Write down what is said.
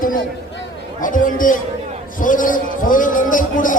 అటువంటి సోదరులందరూ కూడా.